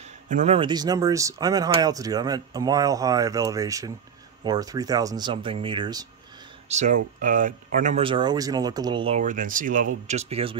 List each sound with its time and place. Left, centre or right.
0.0 s speech: right
6.7 s speech: right